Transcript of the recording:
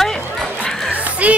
Sí.